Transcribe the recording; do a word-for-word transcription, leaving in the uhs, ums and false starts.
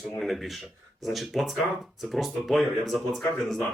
Всьому і не більше. Значить, плацкарт — це просто плеєр. Я б за плацкарт, я не знаю.